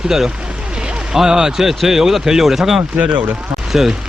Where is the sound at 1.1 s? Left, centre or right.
Centre.